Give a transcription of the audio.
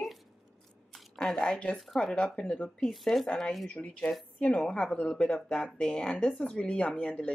And I just cut it up in little pieces, and I usually just, you know, have a little bit of that there. And this is really yummy and delicious.